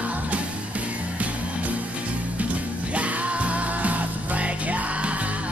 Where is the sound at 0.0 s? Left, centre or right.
Right.